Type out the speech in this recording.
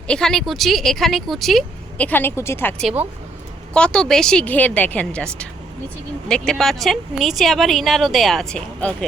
এখানে কুচি, এখানে কুচি, এখানে কুচি থাকছে এবং কত বেশি ঘের দেখেন জাস্ট, দেখতে পাচ্ছেন। নিচে আবার ইনারও দেয়া আছে। ওকে।